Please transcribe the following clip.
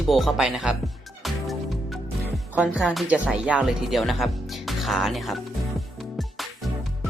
โบเข้าไปนะครับ ค่อนข้างที่จะใส่ยากเลยทีเดียวนะครับ ขาเนี่ยครับ